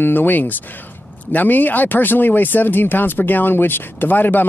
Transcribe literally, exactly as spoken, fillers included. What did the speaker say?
The wings. Now me, I personally weigh seventeen pounds per gallon, which divided by